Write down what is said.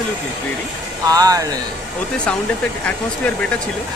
আর ওতে sound effect, atmosphere better ছিল।